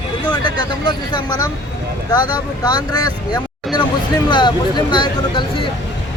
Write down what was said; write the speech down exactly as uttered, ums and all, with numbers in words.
ఎందుకంటే గతంలో చూసాం మనం, దాదాపు కాంగ్రెస్ ఎం ముస్లిం ముస్లిం నాయకులు కలిసి.